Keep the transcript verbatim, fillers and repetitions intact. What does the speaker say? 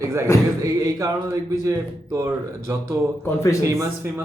Exactly, এই এই কারণে দেখবি যে তোর যত Confessions. Famous famous.